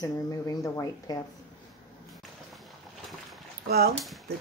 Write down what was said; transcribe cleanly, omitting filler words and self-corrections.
And removing the white pith. Well, the